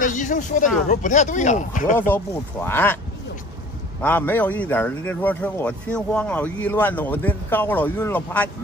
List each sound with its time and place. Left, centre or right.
0.0 s speech: left
2.0 s speech: centre
4.0 s speech: centre